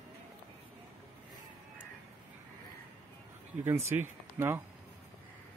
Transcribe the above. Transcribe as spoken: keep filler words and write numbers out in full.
You can see now.